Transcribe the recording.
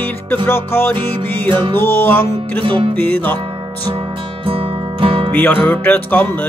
Seilte fra Karibien og ankret opp i natt. Vi har hørt et gamle.